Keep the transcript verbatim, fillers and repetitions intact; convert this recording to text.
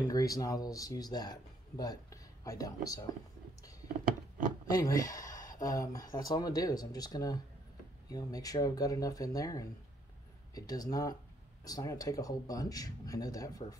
Grease nozzles, use that, but I don't. So anyway, um, that's all I'm gonna do is I'm just gonna, you know, make sure I've got enough in there, and it does not, it's not gonna take a whole bunch. I know that for a